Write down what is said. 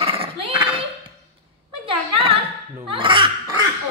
Lee. Bây giờ nó. Luôn.